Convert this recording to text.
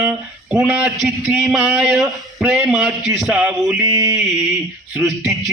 कुणाची ती माय प्रेमाची सावली, सृष्टीची.